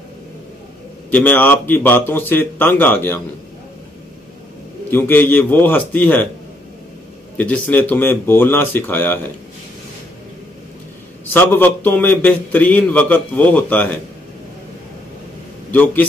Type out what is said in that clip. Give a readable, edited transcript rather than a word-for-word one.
कि मैं आपकी बातों से तंग आ गया हूं, क्योंकि ये वो हस्ती है कि जिसने तुम्हें बोलना सिखाया है। सब वक्तों में बेहतरीन वक्त वो होता है जो किसी।